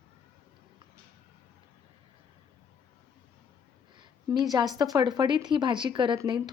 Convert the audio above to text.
मी जास्त फडफडीत ही भाजी करत नाही.